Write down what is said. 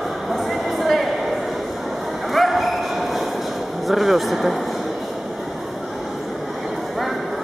Взорвешься ты.